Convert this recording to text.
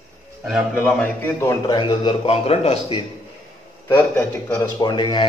आणि आपल्याला माहिती आहे, दोन ट्रायंगल जर कॉन्ग्रंट असतील तर त्याचे करस्पॉन्डिंग.